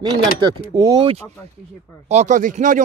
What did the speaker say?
Minden tök úgy, akad is nagyon.